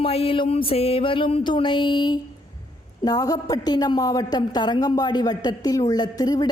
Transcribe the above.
மயிலும் சேவலும் துணை. நாகப்பட்டினம் மாவட்டம் தரங்கம்பாடி வட்டத்தில் உள்ள.